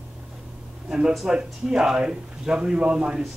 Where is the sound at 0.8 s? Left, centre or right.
Centre.